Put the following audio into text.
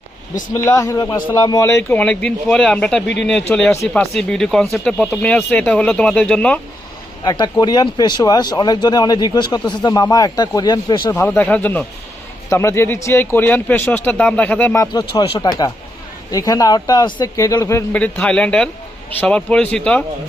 বিসমিল্লাহ, আসসালামু আলাইকুম। অনেকদিন পরে আমরা একটা ভিডিও নিয়ে চলে আসছি। ফার্সি বিউটি কনসেপ্টে প্রথম নিয়ে আসছি। এটা হলো তোমাদের জন্য একটা Korean face wash. অনেকজনে অনেক রিকোয়েস্ট করতেছে যে মামা একটা Korean face wash ভালো দেখার জন্য, তো আমরা দিয়ে দিচ্ছি। এই কোরিয়ান ফেস ওয়াশটার দাম রাখা যায় মাত্র 600 টাকা। এখানে আরেকটা আছে কেডল ফেস মেড থাইল্যান্ডের, সবার পরিচিত।